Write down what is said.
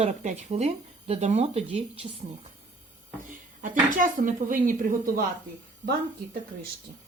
45 хвилин додамо тоді чесник. А тим часом ми повинні приготувати банки та кришки.